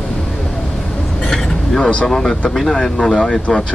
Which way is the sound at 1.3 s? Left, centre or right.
Centre.